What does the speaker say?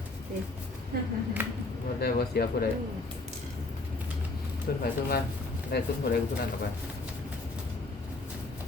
บ่ได้บ่เสียผู้ใด ทุนไปทุนมาได้ทุนผู้ใดก็ผู้นั้นออกไป